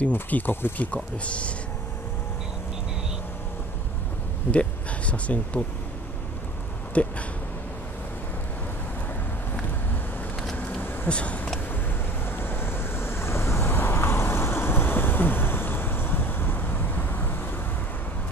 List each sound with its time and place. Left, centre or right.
0.5 s speech: left
0.7 s speech: left
4.5 s speech: left
6.9 s speech: left
10.5 s a sound: left
11.1 s speech: left
12.3 s vehicle: left